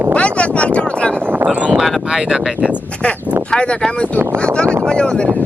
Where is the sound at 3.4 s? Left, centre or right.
Left.